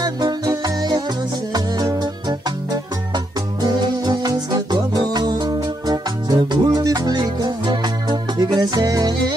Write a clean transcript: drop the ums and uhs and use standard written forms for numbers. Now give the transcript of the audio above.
Ya no sé, es que tu amor se multiplica y crece.